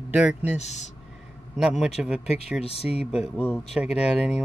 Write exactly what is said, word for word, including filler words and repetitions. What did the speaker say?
Darkness. Not much of a picture to see, but we'll check it out anyway.